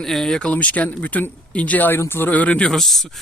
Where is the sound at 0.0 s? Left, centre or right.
Centre.